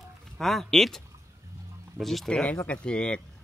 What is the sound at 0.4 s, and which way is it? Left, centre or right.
Speech, centre.